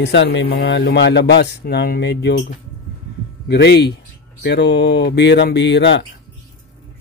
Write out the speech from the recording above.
Minsan may mga lumalabas ng medyo gray, pero bihirang-bihira.